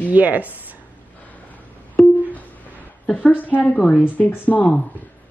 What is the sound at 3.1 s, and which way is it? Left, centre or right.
Speech, left.